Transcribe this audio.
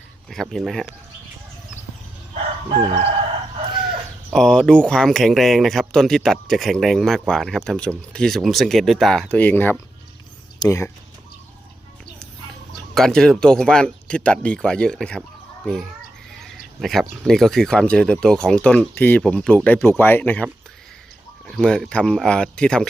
นะครับเห็นไหมฮะ ดูความแข็งแรงนะครับ ต้นที่ตัดจะแข็งแรงมากกว่านะครับท่านผู้ชมที่ผมสังเกตด้วยตาตัวเองนะครับ นี่ฮะ การเจริญเติบโตผมว่าที่ตัดดีกว่าเยอะนะครับ นี่ นะครับ นี่ก็คือความเจริญเติบโตของต้นที่ผมปลูกได้ปลูกไว้นะครับ เมื่อทำที่ทำ